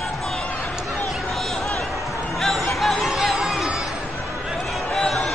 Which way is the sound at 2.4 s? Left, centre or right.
Centre.